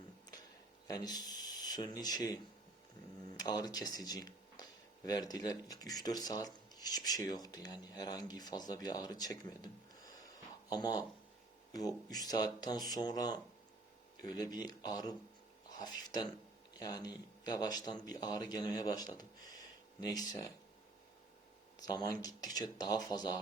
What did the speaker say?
Yani suni şey ağrı kesici verdiler. İlk 3-4 saat hiçbir şey yoktu. Yani herhangi fazla bir ağrı çekmedim. Ama o 3 saatten sonra öyle bir ağrı hafiften, yani yavaştan bir ağrı gelmeye başladı. Neyse, zaman gittikçe daha fazla.